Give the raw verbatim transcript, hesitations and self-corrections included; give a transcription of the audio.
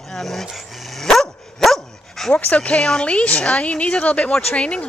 Um, works okay on leash. Uh, he needs a little bit more training.